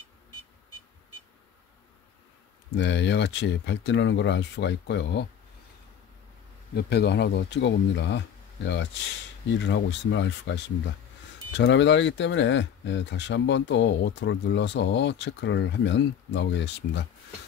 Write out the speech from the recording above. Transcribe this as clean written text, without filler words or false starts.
네, 이와 같이 발진하는 걸 알 수가 있고요. 옆에도 하나 더 찍어 봅니다. 이와 같이 일을 하고 있음을 알 수가 있습니다. 전압이 다르기 때문에 다시 한번 또 오토를 눌러서 체크를 하면 나오게 됐습니다.